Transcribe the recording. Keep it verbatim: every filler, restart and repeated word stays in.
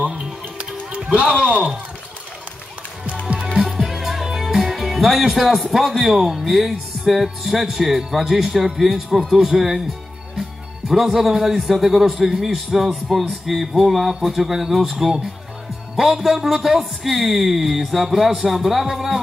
Brawo! No i już teraz podium, miejsce trzecie, dwadzieścia pięć powtórzeń. Brązowy medalista tegorocznych mistrzostw Polski, pula pociągania drążku, Bogdan Blutowski. Zapraszam, brawo, brawo.